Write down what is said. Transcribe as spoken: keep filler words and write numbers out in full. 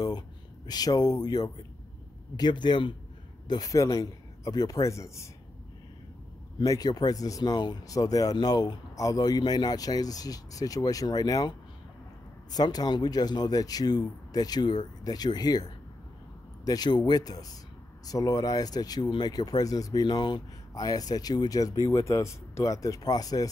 Show your, give them the feeling of your presence. Make your presence known so they'll know, although you may not change the situation right now, sometimes we just know that you, that you're, that you're here, that you're with us. So Lord, I ask that you will make your presence be known. I ask that you would just be with us throughout this process.